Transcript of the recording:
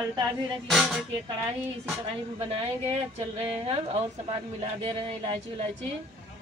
पलटा भी रख लिए। देखिए कढ़ाई, इसी कढ़ाई में बनाएंगे। अब चल रहे हैं हम और सामान मिला दे रहे हैं, इलायची उलायची।